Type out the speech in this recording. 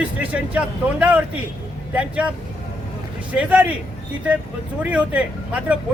स्टेशनच्या तोंडावरती त्यांच्या शेजारी तिथे चोरी होते, मात्र.